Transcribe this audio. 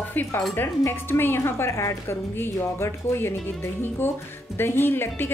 Coffee powder. Next मैं यहाँ पर ऐड करूँगी योगर्ट को, यानी कि दही को। दही लैक्टिक।